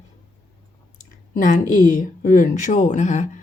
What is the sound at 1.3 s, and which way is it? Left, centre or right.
Speech, left.